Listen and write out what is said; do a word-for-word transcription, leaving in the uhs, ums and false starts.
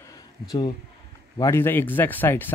So what is the exact site?